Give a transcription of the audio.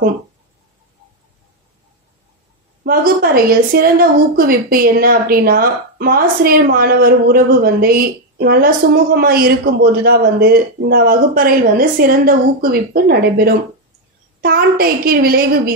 வகுப்பறையில் சிறந்த ஊக்குவிப்பு என்ன அப்படின்னா, ஆசிரியர் மாணவர் உறவு வந்து நல்லா சுமூகமாக இருக்கும்போது தான் வந்து இந்த வகுப்பறையில் வந்து சிறந்த ஊக்குவிப்பு நடைபெறும். தான்டேக்கின் விளைவு.